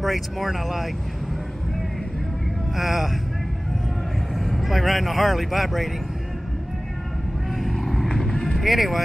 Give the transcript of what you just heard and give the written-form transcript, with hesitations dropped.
Vibrates more than I like. It's like riding a Harley vibrating. Anyway.